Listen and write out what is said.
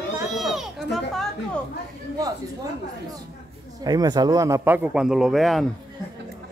Ahí me saludan a Paco cuando lo vean.